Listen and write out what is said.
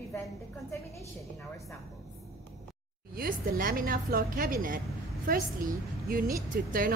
Prevent the contamination in our samples. To use the laminar flow cabinet, firstly, you need to turn